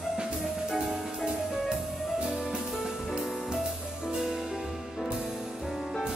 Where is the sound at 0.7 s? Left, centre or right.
Centre.